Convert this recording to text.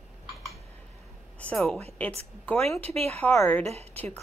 So it's going to be hard to